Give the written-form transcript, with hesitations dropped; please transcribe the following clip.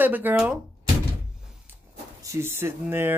Baby girl. She's sitting there.